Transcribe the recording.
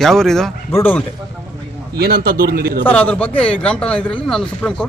ಯಾವ ಊರಿದು? ಬುರುಡುಗುಂಟೆ. ಏನಂತ ದೂರು ನೀಡಿದ್ರು ಸರ್? ಅದ್ರ ಬಗ್ಗೆ ಗ್ರಾಮ ಠಾಣಾ ಇದರಲ್ಲಿ ನಾನು ಸುಪ್ರೀಂ ಕೋರ್ಟ್.